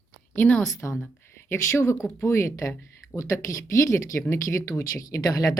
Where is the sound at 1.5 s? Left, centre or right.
Left.